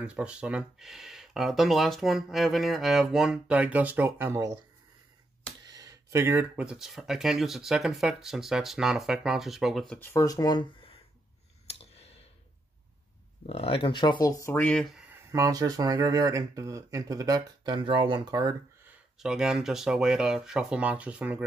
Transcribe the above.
And special summon. Then the last one I have in here, I have one Daigusto Emerald. Figured with its, I can't use its second effect since that's non-effect monsters, but with its first one, I can shuffle 3 monsters from my graveyard into the deck, then draw 1 card. So again, just a way to shuffle monsters from the